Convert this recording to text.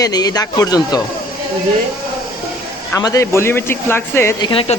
এই দাগ পর্যন্ত। আমাদের ভলিউমেট্রিক ফ্লাক্সের এখানে একটা।